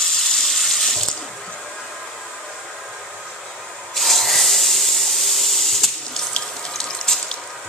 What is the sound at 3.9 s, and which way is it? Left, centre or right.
Hiss, centre.